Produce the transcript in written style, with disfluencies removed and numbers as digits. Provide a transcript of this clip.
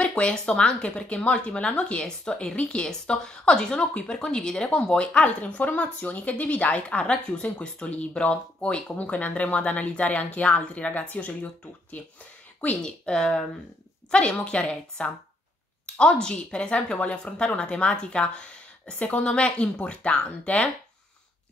Per questo, ma anche perché molti me l'hanno chiesto e richiesto, oggi sono qui per condividere con voi altre informazioni che David Icke ha racchiuso in questo libro. Poi comunque ne andremo ad analizzare anche altri, ragazzi, io ce li ho tutti. Quindi faremo chiarezza. Oggi, per esempio, voglio affrontare una tematica secondo me importante,